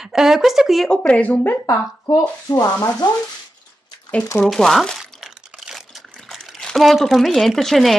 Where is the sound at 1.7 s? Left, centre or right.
Left.